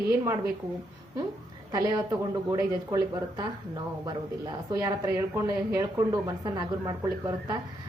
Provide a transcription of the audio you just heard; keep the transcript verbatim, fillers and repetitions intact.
ಏನು ಮಾಡಬೇಕು? ಹ್ಞೂ ತಲೆ ತಗೊಂಡು ಗೋಡೆ ಜಜ್ಕೊಳ್ಳಿಕ್ಕೆ ಬರುತ್ತಾ? ನೋ, ಬರೋದಿಲ್ಲ. ಸೊ ಯಾರ ಹತ್ರ ಹೇಳ್ಕೊಂಡು ಹೇಳ್ಕೊಂಡು ಮನಸ್ಸನ್ನು ಹಗುರ ಮಾಡ್ಕೊಳ್ಳಿಕ್ಕೆ ಬರುತ್ತಾ?